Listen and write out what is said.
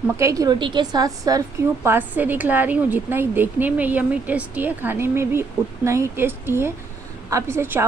मकई की रोटी के साथ सर्व की हूँ, पास से दिखला रही हूँ। जितना ही देखने में यम्मी टेस्टी है, खाने में भी उतना ही टेस्टी है। आप इसे चावल।